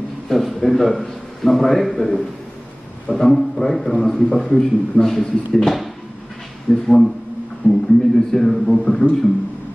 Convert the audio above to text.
Сейчас это на проекторе, потому что проектор у нас не подключен к нашей системе. Если он к медиасерверу был подключен,